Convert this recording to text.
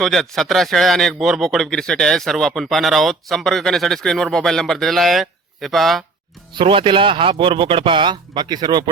सोजत 17 शेळ्या आणि एक बोर बोकड विक्रीसाठी आहे. सर्व आपण पाहणार आहोत. संपर्क करण्यासाठी स्क्रीनवर मोबाईल नंबर दिलेला आहे. हे पहा, सुरुवातीला हा बोर बोकड पहा, बाकी सर्व.